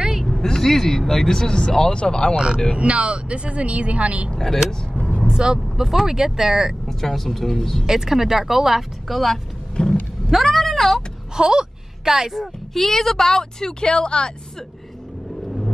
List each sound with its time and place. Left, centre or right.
0.4 s speech: centre
2.3 s speech: right
2.8 s speech: right
5.2 s vehicle: right
6.0 s a woman's voice: centre
6.9 s speech: centre
7.8 s a woman's voice: centre
9.8 s roaring cats: left
10.3 s speech: centre
11.3 s a sound: right
12.7 s speech: centre
13.8 s speech: left